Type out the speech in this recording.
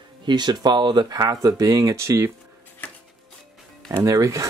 He should follow the path of being a chief. And there we go.